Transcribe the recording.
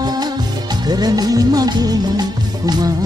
කරමි මගේ මල් කුමාරයා.